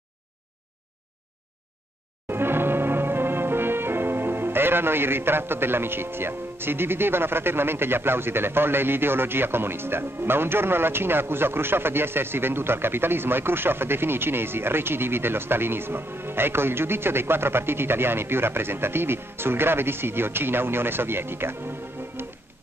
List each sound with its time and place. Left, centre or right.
2.2 s music: right